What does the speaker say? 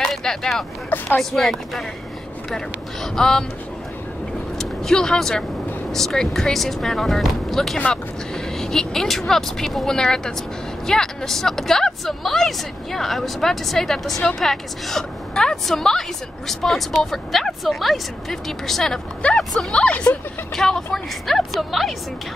Edit that down. I can't. You better. You better. Huell Howser, craziest man on earth. Look him up. He interrupts people when they're at that. Yeah, and the snow. That's amazing. Yeah, I was about to say that the snowpack is. That's amazing. Responsible for. That's amazing. 50% of. That's amazing. California's. That's amazing.